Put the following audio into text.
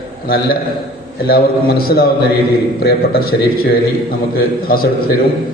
നല്ല എല്ലാവർക്കും മനസ്സിലാവുന്ന രീതിയിൽ പ്രിയപ്പെട്ട ഷരീഫ് ചുവേലി നമുക്ക് ക്ലാസ് എടുത്തു തരും.